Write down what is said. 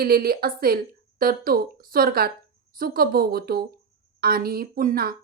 केलेली असेल तर तो स्वर्गात सुख भोगतो आणि पुन्हा.